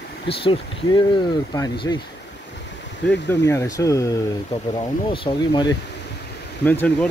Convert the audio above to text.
Crystal clear पानी चाहिँ एकदम यहाँ रहेछ। तपाईँहरू आउनुहोस्, अघि मैले मेन्सन।